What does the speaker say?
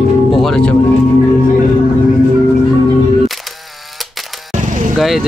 बहुत अच्छा बना है। गाइस।